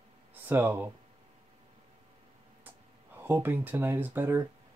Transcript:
So, hoping tonight is better.